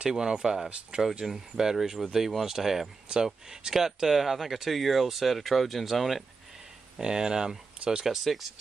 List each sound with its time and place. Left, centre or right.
0.1 s speech: centre
3.1 s speech: right
3.4 s speech: centre
7.0 s speech: right